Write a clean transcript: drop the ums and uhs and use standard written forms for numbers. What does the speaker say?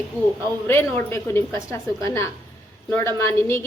ಅವರೇ ನೋಡಬೇಕು ನಿಮ್ಮ ಕಷ್ಟ ಸುಖನ. ನೋಡಮ್ಮ, ನಿನಗೆ.